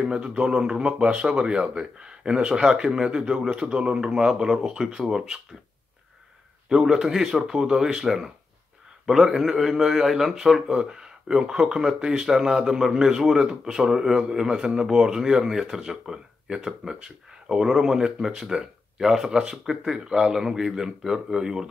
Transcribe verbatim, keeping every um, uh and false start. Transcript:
Häkimiýeti dolandyrmak başga bir ýagdaý. Ine şu häkimiýeti, döwleti dolandyrmaga bular ukypsyz bolup çykdy. Döwletiň hiç bir pudagy işlänok. Bular indi öýme-öý aýlanyp şol öňki hökümetde işlän adamlar mejbur edip şolar öz ömesinde borjuny ýerine ýetirjek bolýar, ýetirtmekçi. Olaram ony etmekçi däl. Ýarysy gaçyp gitdi, galanam gizlenip ýör ýurduň.